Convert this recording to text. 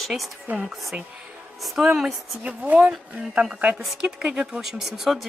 6 функций. Стоимость его, там какая-то скидка идет, в общем, 700.